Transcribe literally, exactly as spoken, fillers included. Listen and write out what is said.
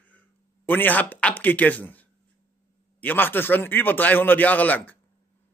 Und ihr habt abgegessen. Ihr macht das schon über dreihundert Jahre lang.